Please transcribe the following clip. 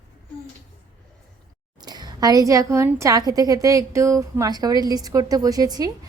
আর এই যে এখন চা খেতে খেতে একটু মাসকাবারির লিস্ট করতে বসেছি।